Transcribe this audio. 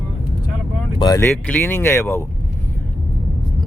చాలా బాగుంది. భలే క్లీనింగ్ అయ్యా బాబు.